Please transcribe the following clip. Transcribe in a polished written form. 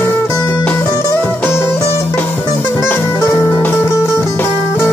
(no speech)